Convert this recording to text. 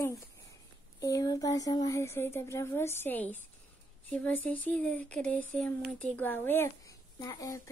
Gente, eu vou passar uma receita pra vocês. Se vocês quiserem crescer muito igual eu,